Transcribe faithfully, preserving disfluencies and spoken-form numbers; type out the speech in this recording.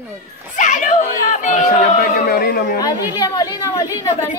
¡Saludos, amigo! Siempre que me orino, me orino. Adilia Molina Molina también.